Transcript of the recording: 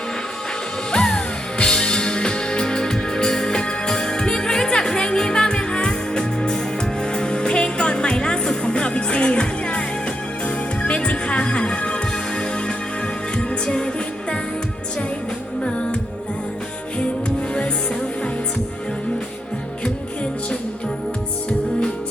มีใครรู้จักเพลงนี้บ้างไหมคะ เพลงก่อนใหม่ล่าสุดของพวกเราพิกซี่ ใช่ เมจิคาค่ะ เพิ่งจะได้ตั้งใจนั่งมองและเห็นว่าเสาไฟถนนตอนค่ำคืนฉันดูสวย.